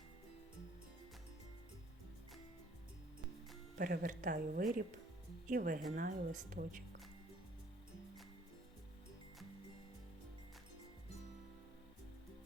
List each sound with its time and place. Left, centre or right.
3.8 s speech: right